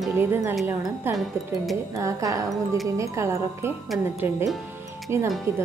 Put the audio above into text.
ഇത് നല്ലോണം തണുത്തിട്ടുണ്ട്. ആ മുന്തിരിന്റെ കളറൊക്കെ വന്നിട്ടുണ്ട്. ഇനി നമുക്കിത്